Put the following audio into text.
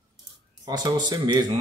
Faça você mesmo.